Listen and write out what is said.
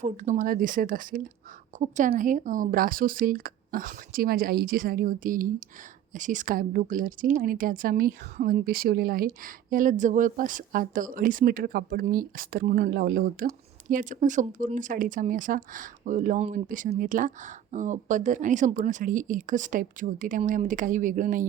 Photo तुम्हाला दिसत असेल, खूप छान आहे. ब्रासो सिल्क ची माझ्या आईची साडी होती ही, अशी स्काय ब्लू कलरची, आणि त्याचा मी वन पीस शिवलेला आहे. याला जवळपास आता 2.5 मीटर कापड मी अस्तर म्हणून लावलं होतं. याचं पण संपूर्ण साडीचा मी असा long one piece शिवून घेतला. पदर आणि संपूर्ण साडी ही एकच टाईपची होती, त्यामुळे यामध्ये काही वेगळं नाही.